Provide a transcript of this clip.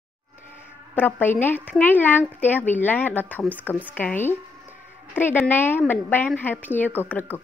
ប្រពៃណាស់ថ្ងៃឡើងផ្ទះវីឡាដ៏ធំស្កឹមស្កៃ ត្រីដាណាមិនបានហៅភ្ញៀវកក្រឹកក។